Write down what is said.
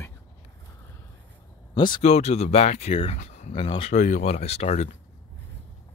Let's go to the back here and I'll show you what I started.